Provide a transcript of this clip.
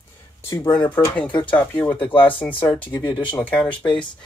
Two burner propane cooktop here with the glass insert to give you additional counter space.